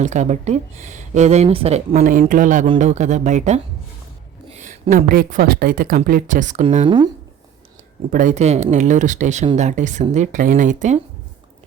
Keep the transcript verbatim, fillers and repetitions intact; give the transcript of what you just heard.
కాబట్టి ఏదైనా సరే మన ఇంట్లో లాగా ఉండవు కదా బయట. నా బ్రేక్ఫాస్ట్ అయితే కంప్లీట్ చేసుకున్నాను. ఇప్పుడైతే నెల్లూరు స్టేషన్ దాటేసింది ట్రైన్ అయితే.